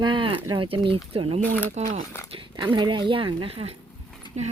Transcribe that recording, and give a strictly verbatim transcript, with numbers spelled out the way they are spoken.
ว่าเราจะมีสวนมะม่วงแล้วก็ ทำหลายๆอย่างนะคะ นะคะ